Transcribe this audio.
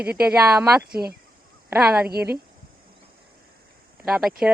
त्याच्या मागची रानात गेली. तर आता खेळ.